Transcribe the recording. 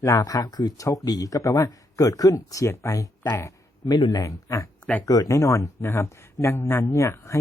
ลาภะคือโชคดีก็แปลว่าเกิดขึ้นเฉียดไปแต่ไม่รุนแรงอ่ะแต่เกิดแน่นอนนะครับ ดังนั้นเนี่ยให้